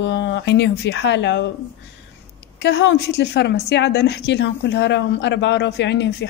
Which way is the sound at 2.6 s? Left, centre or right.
Left.